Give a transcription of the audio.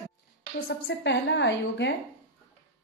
तो सबसे पहला आयोग है।